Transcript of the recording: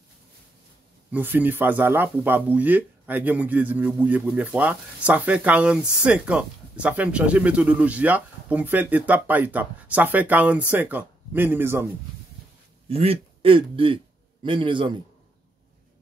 Nou fini faz la la pou pa bwouye. Ay gen moun ki te di m yo bwouye premye fwa a. Sa fè 45 an. Sa fè m chanje metodoloji a pou m fè l etap pa etap. Sa fè 45 an. Men ni mezanmi. 8 e 2. Men ni mezanmi.